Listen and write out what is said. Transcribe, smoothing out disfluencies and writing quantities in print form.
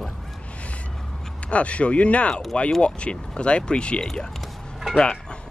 I'll show you now while you're watching, because I appreciate you. Right.